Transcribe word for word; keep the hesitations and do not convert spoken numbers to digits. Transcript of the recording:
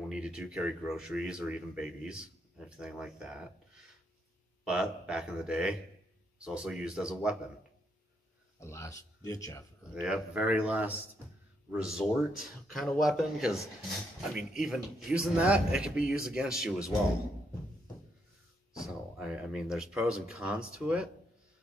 Needed to carry groceries or even babies, anything like that. But back in the day, it's also used as a weapon. A last ditch effort. Yep, very last resort kind of weapon, because, I mean, even using that, it could be used against you as well. So, I, I mean, there's pros and cons to it.